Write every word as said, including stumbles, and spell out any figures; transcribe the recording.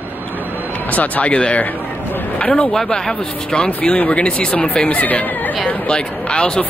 I saw Tyga there. I don't know why, but I have a strong feeling we're gonna see someone famous again. Yeah. Like, I also